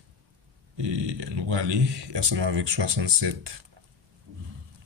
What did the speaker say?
E nou prale ansanm avèk 67.